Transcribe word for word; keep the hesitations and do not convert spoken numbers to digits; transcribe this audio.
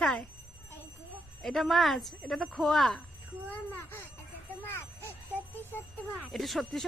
এটা মাছ, এটা তো খোয়া। এটা সত্যি সত্যি মাছ। এটা সত্যি।